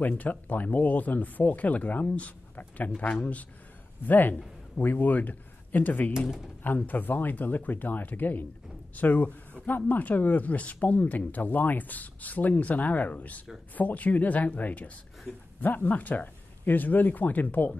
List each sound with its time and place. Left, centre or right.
0.0 s speech: left
4.0 s speech: left